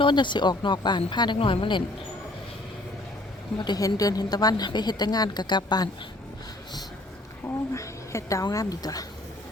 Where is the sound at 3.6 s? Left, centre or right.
Left.